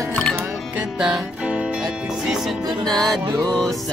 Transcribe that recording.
Pagkanta at nagsisintonado.